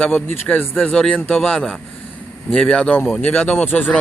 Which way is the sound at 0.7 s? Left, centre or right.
Centre.